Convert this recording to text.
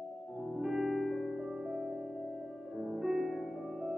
(no speech)